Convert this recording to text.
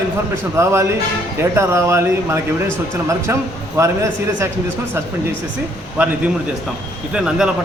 Information రావాలి, data రావాలి, మనకి ఎవిడెన్స్ వచ్చిన మరుక్షణం వారి మీద సీరియస్ యాక్షన్ తీసుకుని సస్పెండ్ చేసేసి వారిని డీమ్డ్ చేస్తాం. ఇట్లే నంద్యాల.